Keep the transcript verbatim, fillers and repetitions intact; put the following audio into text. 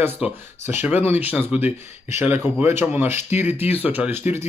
šeststo, se še vedno nič ne zgodi. In šele ko povečamo na štiri tisoč ali štiri.